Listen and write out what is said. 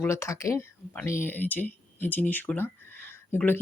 থাকে, মানে এই যে এই জিনিসগুলা, এগুলো।